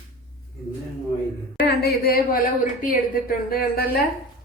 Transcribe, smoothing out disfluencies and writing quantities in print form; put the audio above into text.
കണ്ട് ഇതേപോലെ ഉരുട്ടി എടുത്തിട്ടുണ്ട് കണ്ടല്ലേ.